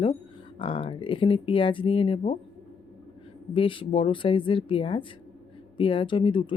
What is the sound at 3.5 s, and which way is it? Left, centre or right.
Speech, left.